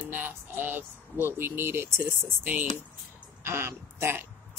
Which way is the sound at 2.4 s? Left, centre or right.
Right.